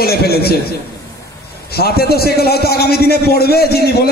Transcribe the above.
বলে ফেলেছে। হাতে তো সেগুলো হয়তো আগামী দিনে পড়বে, যিনি বলে।